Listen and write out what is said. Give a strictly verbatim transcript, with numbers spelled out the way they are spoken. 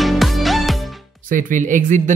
So it will exit the